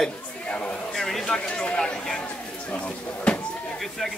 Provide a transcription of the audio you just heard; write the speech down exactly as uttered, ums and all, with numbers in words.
Cameron, he's not gonna throw back again. Uh-huh. Good second.